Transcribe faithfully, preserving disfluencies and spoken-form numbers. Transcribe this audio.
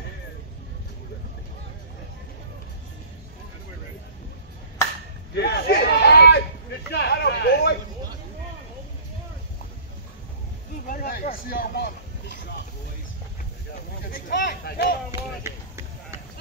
Yeah. Shit, Ty. Good shot, Atta boy. Hey, C R one. Good job, boys. Hey, Ty. One on one.